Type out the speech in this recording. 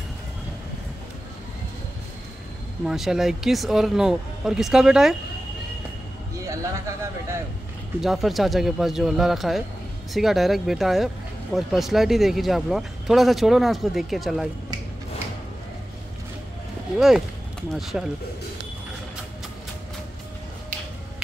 माशाल्लाह 21 और 9। और किसका बेटा है? ये अल्लाह रखा का बेटा है, जाफर चाचा के पास जो अल्लाह रखा है उसी का डायरेक्ट बेटा है। और पर्सनैलिटी देखिए आप लोग, थोड़ा सा छोड़ो ना उसको, देख के चला। माशाल्लाह।